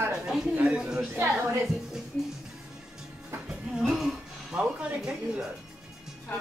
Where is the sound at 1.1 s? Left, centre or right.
Right.